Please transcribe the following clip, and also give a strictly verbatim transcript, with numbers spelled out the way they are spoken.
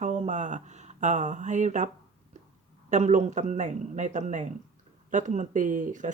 เข้ามา ให้รับ ดำรงตำแหน่งในตำแหน่ง รัฐมนตรีกระ